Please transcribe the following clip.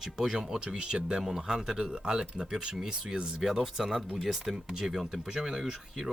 Poziom oczywiście Demon Hunter, ale na pierwszym miejscu jest Zwiadowca na 29 poziomie. No już Hero.